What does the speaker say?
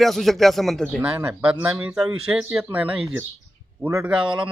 असू शकते असं म्हणतात ते. नाही नाही, बदनामीचा विषयच येत नाही ना हिजेत. उलट गावाला.